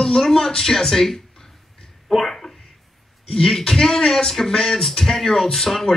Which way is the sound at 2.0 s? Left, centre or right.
Centre.